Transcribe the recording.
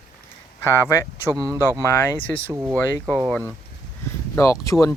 พาแวะชมดอกไม้สวยๆก่อน ดอกชวน